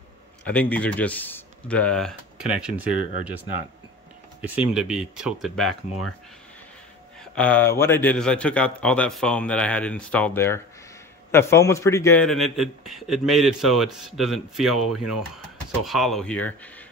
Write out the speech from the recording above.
I think these are just, the connections here are just not, they seem to be tilted back more. What I did is I took out all that foam that I had installed there. That foam was pretty good, and it made it so it doesn't feel, you know, so hollow here.